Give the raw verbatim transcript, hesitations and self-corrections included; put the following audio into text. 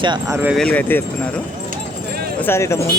అరవై వేలుగా అయితే చెప్తున్నారు. ఒకసారి ఇటు ముందు.